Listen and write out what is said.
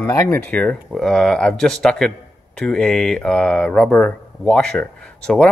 Magnet here, I've just stuck it to a rubber washer. So what